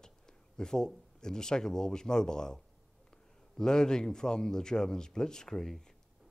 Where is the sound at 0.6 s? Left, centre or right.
Centre.